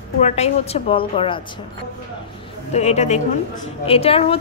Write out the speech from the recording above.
পুরোটাই হচ্ছে বল করা আছে। তো এটা দেখুন, এটার।